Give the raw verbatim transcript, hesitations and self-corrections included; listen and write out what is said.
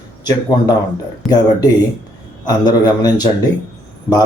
చెప్పుకుంటూ ఉంటారు. కాబట్టి అందరూ గమనించండి.